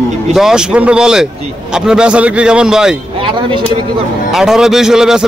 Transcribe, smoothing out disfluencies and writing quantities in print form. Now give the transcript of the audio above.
10-15 বলে। আপনার বেচা বিক্রি কেমন ভাই? 18-20 হলে বিক্রি করবো। 18-20 হলে বেচা।